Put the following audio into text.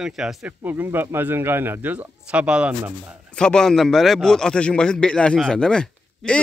Kestik. Bugün bökmezin kaynatıyoruz. Sabahından beri. Sabahından beri bu ateşin başında beklersin sen, değil mi?